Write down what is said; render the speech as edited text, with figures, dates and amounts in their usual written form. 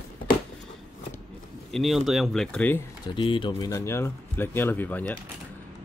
Ini untuk yang black gray, jadi dominannya blacknya lebih banyak.